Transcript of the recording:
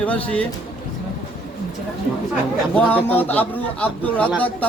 নিবাসী মোহাম্মদ আব্দুর রাজ্জাক।